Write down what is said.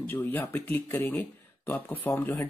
जो यहाँ पे क्लिक करेंगे तो आपका फॉर्म जो है।